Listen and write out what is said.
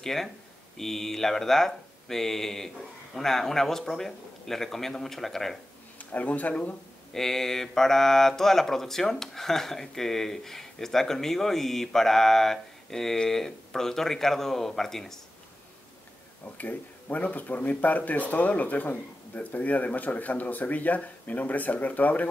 Quieren. Y la verdad, una voz propia, les recomiendo mucho la carrera. ¿Algún saludo? Para toda la producción que está conmigo y para productor Ricardo Martínez. Ok, bueno, pues por mi parte es todo. Los dejo en despedida de maestro Alejandro Sevilla. Mi nombre es Alberto Ábrego.